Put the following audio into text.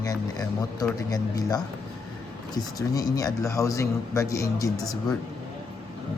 Dengan motor dengan bilah. Okay, seterusnya ini adalah housing bagi enjin tersebut.